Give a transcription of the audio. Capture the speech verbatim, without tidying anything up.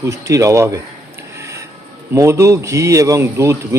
পুষ্টির অভাবে। মধু, ঘি এবং দুধ।